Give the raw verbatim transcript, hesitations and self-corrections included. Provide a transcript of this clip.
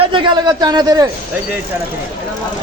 এই যে গেল গো চায়না তেরে। এই যে চায়না।